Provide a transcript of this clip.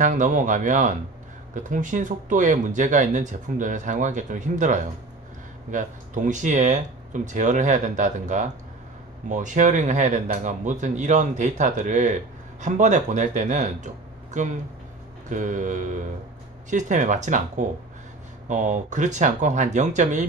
이상 넘어가면 그 통신 속도에 문제가 있는 제품들을 사용하기가 좀 힘들어요. 그러니까 동시에 좀 제어를 해야 된다든가 뭐 쉐어링을 해야 된다든가 무슨 이런 데이터들을 한 번에 보낼 때는 조금 그 시스템에 맞진 않고, 그렇지 않고 한 0.1